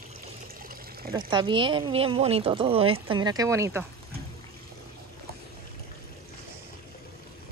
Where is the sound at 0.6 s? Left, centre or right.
Right.